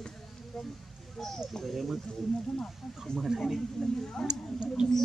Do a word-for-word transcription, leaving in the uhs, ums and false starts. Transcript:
Không mưa này đi.